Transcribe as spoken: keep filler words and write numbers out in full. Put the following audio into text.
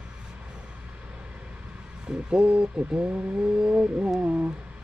Do, do, do, do, right now.